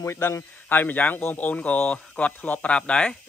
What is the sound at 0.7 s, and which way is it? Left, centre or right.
A man's voice, left.